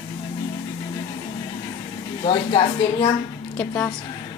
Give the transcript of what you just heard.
Soll ich Gas geben, Jan? Gib Gas.